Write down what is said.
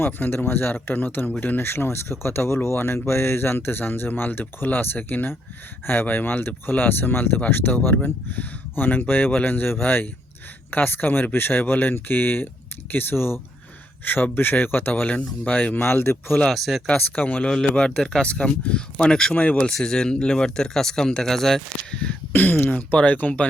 আপনাদের মাঝে আরেকটা নতুন ভিডিও নিয়ে আসলাম। আজকে কথা বলবো, অনেক ভাই জানতে চান যে মালদ্বীপ খোলা আছে কিনা। হ্যাঁ ভাই, মালদ্বীপ খোলা আছে, মালদ্বীপ আসতেও পারবেন। অনেক ভাই বলেন যে ভাই কাজ কামের বিষয়ে বলেন কি কিছু সব বিষয়ে কথা বলেন। ভাই মালদ্বীপ খোলা আছে, কাজ কাম হলো লেবারদের কাজ কাম। অনেক সময় বলছি যে লেবারদের কাজ কাম দেখা যায় পড়াই কোম্পানি।